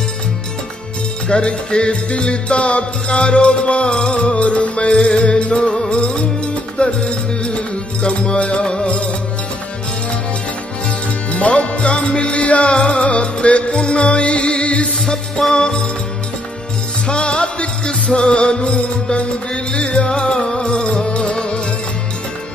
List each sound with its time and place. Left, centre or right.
1.3 s music: left
11.3 s music: left
15.0 s music: centre
17.1 s music: left